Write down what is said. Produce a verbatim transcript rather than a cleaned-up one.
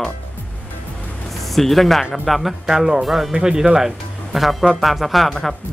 สีด่างๆดำๆนะการหล่อก็ไม่ค่อยดีเท่าไหร่นะครับก็ตามสภาพนะครับ